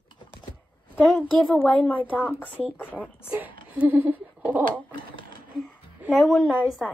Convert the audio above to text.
Don't give away my dark secrets. What? No one knows that.